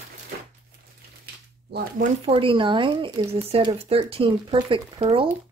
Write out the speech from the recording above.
Lot 149 is a set of 13 Perfect Pearl.